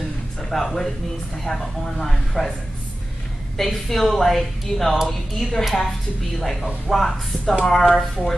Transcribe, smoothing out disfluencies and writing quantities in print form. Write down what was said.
About what it means to have an online presence. They feel like, you know, you either have to be like a rock star for